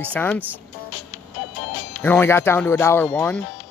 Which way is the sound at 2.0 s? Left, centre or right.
Centre.